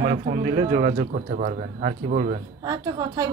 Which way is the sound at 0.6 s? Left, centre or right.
Right.